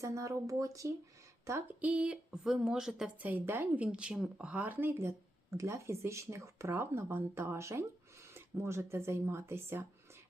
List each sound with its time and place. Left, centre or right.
0.0 s speech: right
1.6 s speech: centre
3.2 s a woman's voice: right
3.8 s speech: centre; by 9.8 s right